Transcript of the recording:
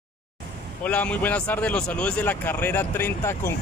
Hola, muy buenas tardes. Los saludos desde la carrera 30 con